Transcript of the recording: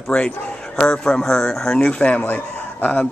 Separate her from her new family.